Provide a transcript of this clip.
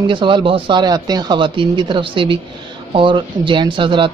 के सवाल बहुत सारे आते हैं ख़वातीन की तरफ से भी और जेंट्स हज़रात।